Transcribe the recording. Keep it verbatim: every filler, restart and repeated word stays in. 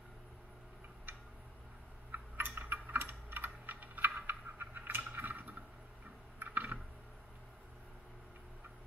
(no speech)